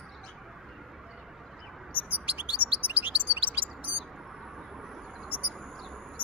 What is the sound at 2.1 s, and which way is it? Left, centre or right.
Bird, right.